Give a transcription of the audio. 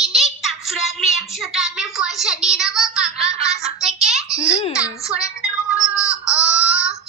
তারপরে আমি 100টা আমি পয়সা নিয়ে নেবো কাকার কাছ থেকে। তারপরে তো।